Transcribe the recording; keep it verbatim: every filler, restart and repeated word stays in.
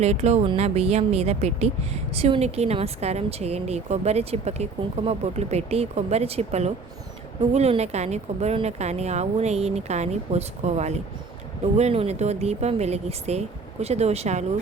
ప్లేట్లో ఉన్న బియ్యం మీద పెట్టి శివునికి నమస్కారం చేయండి. కొబ్బరి చిప్పకి కుంకుమ బొట్లు పెట్టి కొబ్బరి చిప్పలో నువ్వుల నూనె కానీ, కొబ్బరి నూనె కానీ, ఆవు నెయ్యిని కానీ పోసుకోవాలి. నువ్వుల నూనెతో దీపం వెలిగిస్తే కుజదోషాలు.